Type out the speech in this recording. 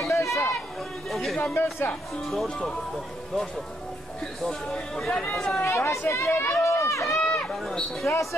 Μέσα. Γύρνα μέσα. Dorso. Dorso. Dorso. Πιάσε κέντρο. Πιάσε.